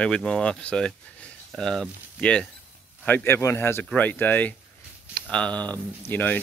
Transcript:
With my life. So yeah, hope everyone has a great day. You know,